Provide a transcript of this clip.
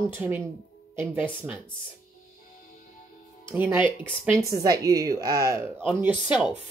Long-term investments, you know, expenses that you on yourself.